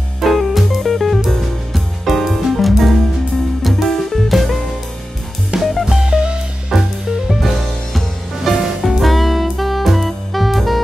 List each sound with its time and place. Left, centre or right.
0.2 s music: centre
5.6 s music: centre
6.0 s music: right
6.7 s music: centre
8.9 s saxophone: centre